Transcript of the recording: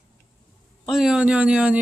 아니, 아니, 아니, 아니.